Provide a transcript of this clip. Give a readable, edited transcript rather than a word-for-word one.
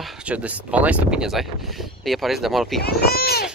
Če 12 stopinj je zdaj, je pa res, da malo piha.